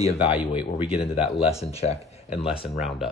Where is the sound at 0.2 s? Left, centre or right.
Centre.